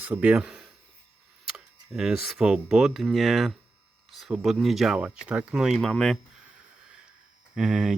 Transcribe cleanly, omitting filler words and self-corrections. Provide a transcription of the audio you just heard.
Sobie swobodnie działać, tak? No i mamy.